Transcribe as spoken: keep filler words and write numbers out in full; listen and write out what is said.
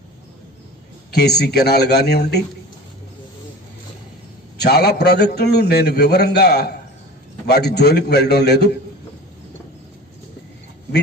KC canal కానివ్వండి, చాలా ప్రాజెక్టులు నేను వివరంగా వాటి జోలికి వెళ్ళడం లేదు.